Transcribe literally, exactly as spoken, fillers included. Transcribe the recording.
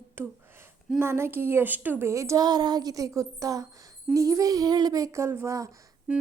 ನನಗೆ ಎಷ್ಟು ಬೇಜಾರಾಗಿದೆ ಗೊತ್ತಾ? ನೀವೇ ಹೇಳಬೇಕಲ್ವಾ?